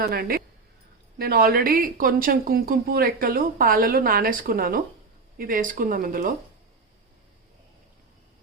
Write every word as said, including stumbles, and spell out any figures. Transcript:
అండి. నేను ఆల్రెడీ కొంచెం కుంకుమ పువ్వు రెక్కలు పాలలో నానేసుకున్నాను. ఇది వేసుకుందాం ఇందులో.